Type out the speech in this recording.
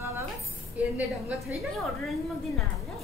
बाबा हेर्ने ढङ्ग छैन। यो होटल निमक दिन्न हामीलाई।